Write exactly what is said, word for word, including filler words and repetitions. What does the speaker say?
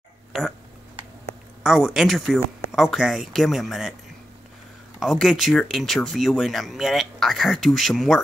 Uh, oh, interview. Okay, give me a minute. I'll get your interview in a minute. I gotta do some work.